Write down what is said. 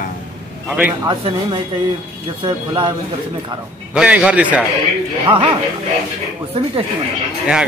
आज से नहीं, मैं कई जब से खुला है मैं जब से मैं खा रहा हूँ। घर जैसा? हाँ हाँ, उससे भी टेस्टी बन रहा है। यहाँ।